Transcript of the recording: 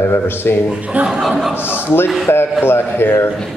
I've ever seen. Slick back black hair.